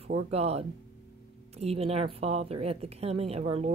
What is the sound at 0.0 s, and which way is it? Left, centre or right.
Speech, right.